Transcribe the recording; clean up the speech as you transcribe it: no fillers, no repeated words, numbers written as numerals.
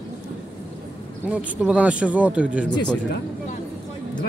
No 112 zł gdzieś wychodzi. Tak?